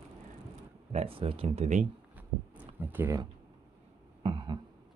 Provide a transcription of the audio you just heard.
Let's look into the material.